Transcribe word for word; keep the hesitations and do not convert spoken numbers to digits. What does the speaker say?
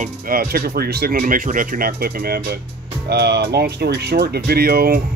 Uh, check it for your signal to make sure that you're not clipping, man. But uh, long story short, the video.